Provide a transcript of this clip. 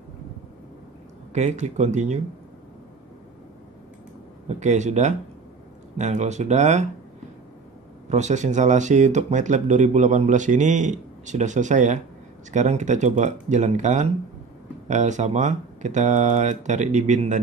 Oke, klik continue. Oke, sudah. Nah, kalau sudah, proses instalasi untuk MATLAB 2018 ini sudah selesai ya. Sekarang kita coba jalankan. Sama kita cari di bin tadi.